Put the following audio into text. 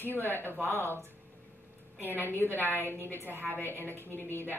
Teelah evolved, and I knew that I needed to have it in a community that